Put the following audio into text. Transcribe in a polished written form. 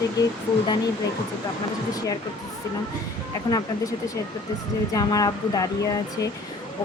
গিয়ে ফুলদানি রেখেছে, তো আপনাদের সাথে শেয়ার করতেছিলাম। এখন আপনাদের সাথে শেয়ার করতেছি যে ওই যে আমার আব্বু দাঁড়িয়ে আছে।